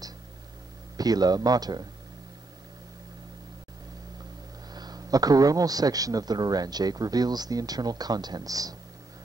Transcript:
Pila mater. A coronal section of the laryngate reveals the internal contents.